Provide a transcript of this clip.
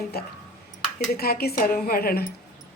ಅಂತ ಇದಕ್ಕೆ ಹಾಕಿ ಸರ್ವ್ ಮಾಡೋಣ.